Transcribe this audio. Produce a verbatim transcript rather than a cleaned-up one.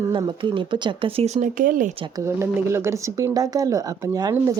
നമുക്ക് ഇനിയിപ്പോൾ ചക്ക സീസണൊക്കെ അല്ലേ, ചക്ക കൊണ്ട് എന്തെങ്കിലുമൊക്കെ റെസിപ്പി ഉണ്ടാക്കാമല്ലോ. അപ്പം ഞാനിന്ന്.